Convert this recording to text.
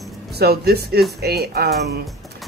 So this is a